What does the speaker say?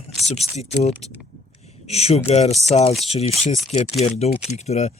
Substitute, sugar, salt, czyli wszystkie pierdółki, które